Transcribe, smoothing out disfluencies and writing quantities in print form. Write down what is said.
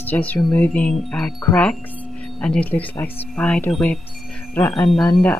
Just removing cracks, and it looks like spider webs. Rananda